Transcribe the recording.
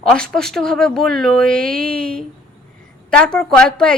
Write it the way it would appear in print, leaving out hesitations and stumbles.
অস্পষ্টভাবে বলল, এই। তারপর কয়েক পা।